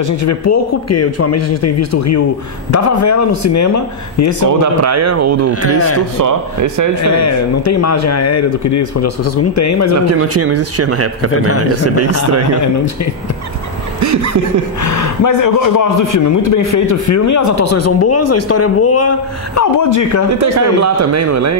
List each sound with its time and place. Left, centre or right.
0.0 s a man's voice: left
4.5 s speech: right
5.5 s a man's voice: left
6.1 s a man's voice: right
7.0 s a man's voice: left
10.1 s speech: right
11.3 s a man's voice: left
11.8 s speech: right
13.9 s snicker: right
14.8 s a man's voice: left
20.5 s a man's voice: right